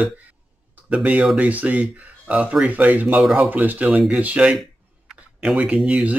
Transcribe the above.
The BLDC three-phase motor hopefully is still in good shape, and we can use